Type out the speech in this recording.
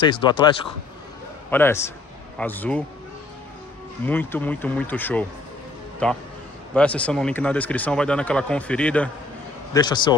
Do Atlético. Olha essa, azul, muito, muito, muito show, tá? Vai acessando o link na descrição, vai dando aquela conferida, deixa seu